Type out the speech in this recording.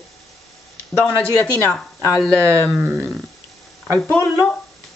Do una giratina al pollo.